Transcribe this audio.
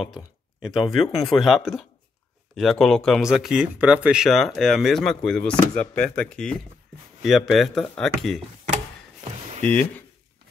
Então, viu como foi rápido? Já colocamos aqui. Para fechar é a mesma coisa. Vocês apertam aqui e aperta aqui. E